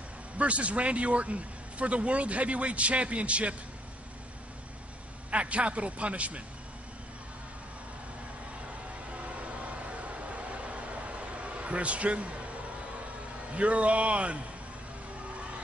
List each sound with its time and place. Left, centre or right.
0.4 s speech: right
5.3 s speech: right
9.8 s a sound: right
13.6 s speech: right